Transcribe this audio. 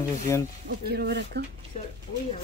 Se siente. Oh, quiero ver acá.